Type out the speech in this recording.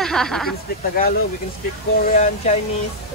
We can speak Tagalog, we can speak Korean, Chinese.